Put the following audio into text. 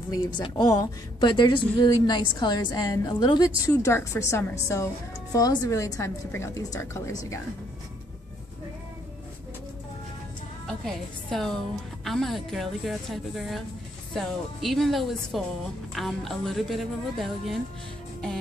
Leaves at all, but they're just really nice colors and a little bit too dark for summer, so fall is the really time to bring out these dark colors again. Okay, so I'm a girly girl type of girl, so even though it's fall, I'm a little bit of a rebellion.